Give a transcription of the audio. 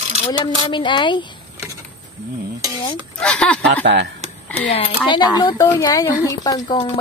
Ang ulam namin ay ayan. Pata. Ayan. Siya nagluto niya, yung hipag kong.